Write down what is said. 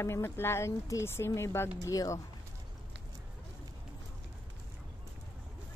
Kami met laeng ti semi bagyo.